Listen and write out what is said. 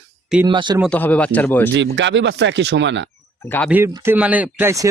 3 মাসের মতো হবে বাচ্চার বয়স। জি, গাভী বাচ্চা একই সমান না। গাভীর মানে প্রায়।